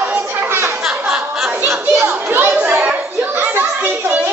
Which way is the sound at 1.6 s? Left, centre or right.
Right.